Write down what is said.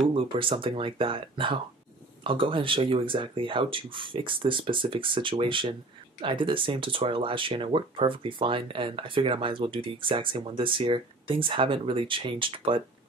Bootloop or something like that. Now, I'll go ahead and show you exactly how to fix this specific situation. I did the same tutorial last year and it worked perfectly fine, and I figured I might as well do the exact same one this year. Things haven't really changed, but